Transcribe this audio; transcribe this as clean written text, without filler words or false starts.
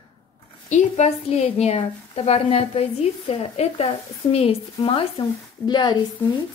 И последняя товарная позиция – это смесь масел для ресниц.